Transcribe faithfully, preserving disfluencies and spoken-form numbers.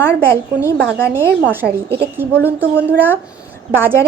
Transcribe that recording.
Balcony বাগানের মশারি। এটা কি বলুন তো বন্ধুরা, বাজারে।